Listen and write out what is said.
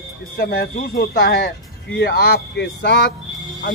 इससे महसूस होता है कि ये आपके साथ।